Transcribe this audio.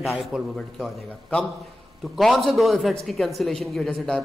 Dipole moment क्या हो जाएगा, कम। तो कौन से दो इफेक्ट्स की कैंसिलेशन की वजह से डायपोल